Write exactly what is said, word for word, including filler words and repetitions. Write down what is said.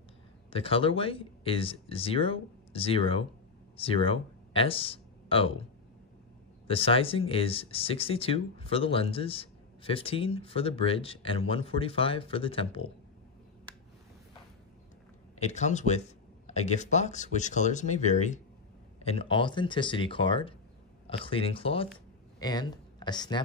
The colorway is zero zero zero S O. The sizing is sixty-two for the lenses, fifteen for the bridge, and one forty-five for the temple. It comes with a gift box, which colors may vary, an authenticity card, a cleaning cloth, and a snap.